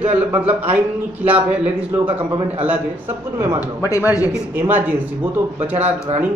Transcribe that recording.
मतलब आइन के खिलाफ है, लेडीज लोगों का कंपार्टमेंट अलग है, सब कुछ मैं मान रहा हूँ, बट इमरजेंसी। लेकिन इमरजेंसी वो तो बेचारा रनिंग।